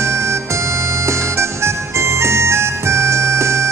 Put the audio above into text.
(no speech)